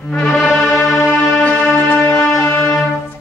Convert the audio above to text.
(no speech)